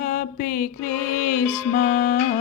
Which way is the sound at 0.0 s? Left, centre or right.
Left.